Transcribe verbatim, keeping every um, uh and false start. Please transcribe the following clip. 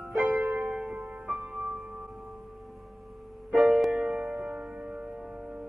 (no speech)